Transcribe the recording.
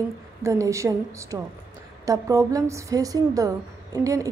The nation stop. The problems facing the Indian.